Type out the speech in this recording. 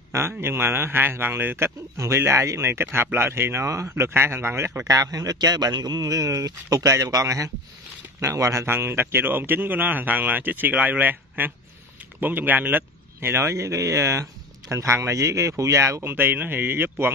Đó, nhưng mà nó hai thành phần này kết phi với này kết hợp lại thì nó được hai thành phần rất là cao, ức chế bệnh cũng ok cho bà con này ha. Đó, và thành phần đặc trị độ ôn chính của nó thành phần là Tricyclazole ha, 400 g lít. Thì đối với cái thành phần này với cái phụ gia của công ty nó thì giúp quản.